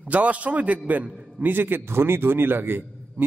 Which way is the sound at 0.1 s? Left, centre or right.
Right.